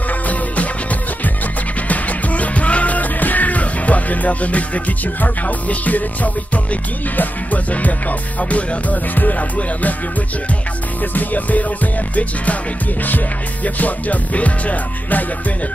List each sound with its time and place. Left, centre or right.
1.9 s music: left
11.1 s music: left
13.7 s music: left